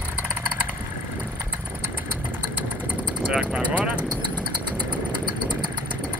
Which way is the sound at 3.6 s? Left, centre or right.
Right.